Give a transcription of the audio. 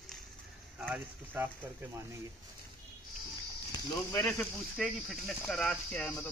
आज इसको साफ करके मानेंगे। लोग मेरे से पूछते हैं कि फिटनेस का राज क्या है, मतलब।